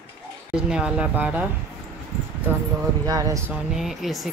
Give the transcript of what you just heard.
बजने वाला 12, तो हम लोग अभी जा रहे हैं सोने। एसी।